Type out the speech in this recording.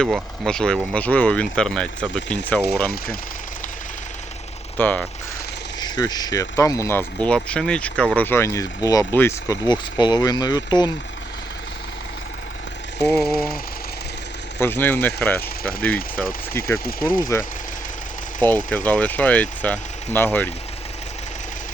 Можливо, в інтернеті до кінця оранки. Так, що ще? Там у нас була пшеничка, врожайність була близько 2,5 тонн. По пожнивних рештках. Дивіться, от скільки кукурузи, палки залишається на горі.